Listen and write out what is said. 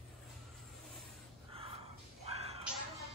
Wow.